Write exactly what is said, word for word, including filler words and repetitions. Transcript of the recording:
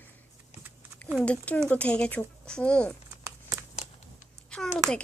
느낌도 되게 좋고 향도 되게.